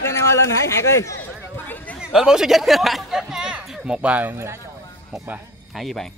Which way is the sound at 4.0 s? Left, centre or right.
Right.